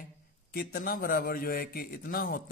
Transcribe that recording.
कितना बराबर जो है कि इतना होता।